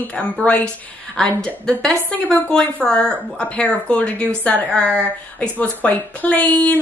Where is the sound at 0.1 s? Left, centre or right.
Centre.